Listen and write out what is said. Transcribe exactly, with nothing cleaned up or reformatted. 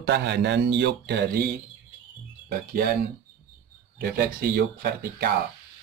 Tahanan yoke dari bagian defleksi yoke vertikal.